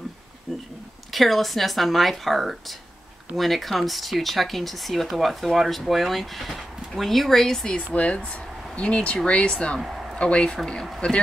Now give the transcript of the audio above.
Carelessness on my part when it comes to checking to see what the water's boiling. When you raise these lids, you need to raise them away from you. But